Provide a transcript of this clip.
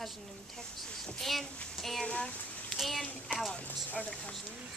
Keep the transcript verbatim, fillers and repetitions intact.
Cousin in Texas, and Anna and Alex are the cousins.